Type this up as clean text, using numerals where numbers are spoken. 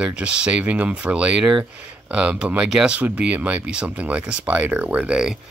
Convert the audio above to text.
They're just saving them for later. But my guess would be it might be something like a spider where they